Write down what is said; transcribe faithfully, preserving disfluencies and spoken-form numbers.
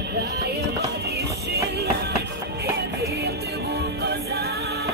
Батьківщина, яким ти був козак.